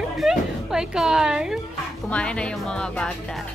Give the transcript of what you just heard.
My car. Kumain na yung mga bata.